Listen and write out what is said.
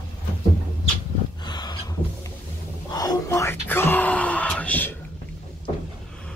Oh my gosh!